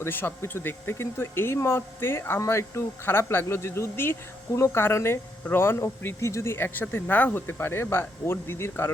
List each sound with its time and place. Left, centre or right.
0.0 s speech: left